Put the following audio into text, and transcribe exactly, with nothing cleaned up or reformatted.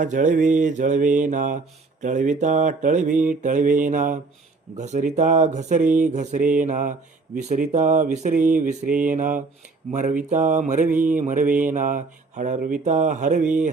जळवी जळवेना, टळविता टळवी टळवेना, घसरिता घसरी घसरेना, विसरिता विसरी विसरेना, मरविता मरवी मरवेना, हरविता हरवी.